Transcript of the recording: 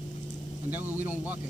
And that way we don't walk it.